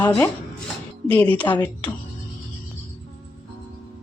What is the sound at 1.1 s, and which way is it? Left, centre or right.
Speech, centre.